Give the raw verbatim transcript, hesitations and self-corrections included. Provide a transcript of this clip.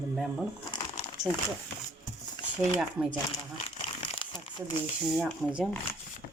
Ben bunu. Çünkü şey yapmayacağım daha. Saksı değişimi yapmayacağım.